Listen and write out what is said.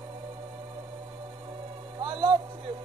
I loved you.